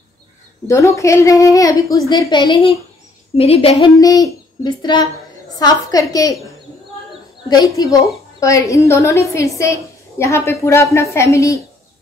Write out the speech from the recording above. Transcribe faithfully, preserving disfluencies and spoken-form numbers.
दोनों खेल रहे हैं। अभी कुछ देर पहले ही मेरी बहन ने बिस्तरा साफ करके गई थी वो, पर इन दोनों ने फिर से यहाँ पे पूरा अपना फैमिली।